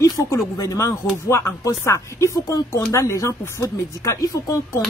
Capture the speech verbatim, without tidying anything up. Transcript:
Il faut que le gouvernement revoie encore ça. Il faut qu'on condamne les gens pour faute médicale. Il faut qu'on condamne.